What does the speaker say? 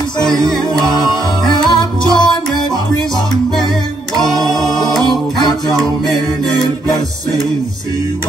And I joined that Christian band. Oh, count your many blessings. See.